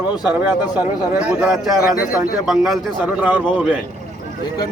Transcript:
भाऊ सर्व आता सर्व सर्व गुजरातच्या, राजस्थानचे, बंगालचे सर्व ड्रायव्हर भाऊ उभे आहे.